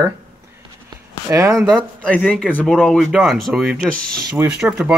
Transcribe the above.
And that, I think, is about all we've done. So we've stripped a bunch.